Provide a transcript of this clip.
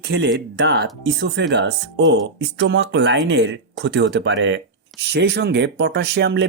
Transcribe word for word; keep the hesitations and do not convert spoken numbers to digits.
খেলে দাঁত, ইসোফেগাস ও স্টোমাক লাইনের ক্ষতি হতে পারে। সেই সঙ্গে পটাশিয়াম।